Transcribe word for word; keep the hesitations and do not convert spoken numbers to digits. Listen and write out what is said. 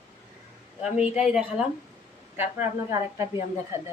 তো আমি এটাই দেখালাম, তারপর আপনাকে আরেকটা ব্যায়াম দেখা।